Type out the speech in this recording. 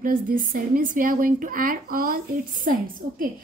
Plus this side means we are going to add all its sides. Okay.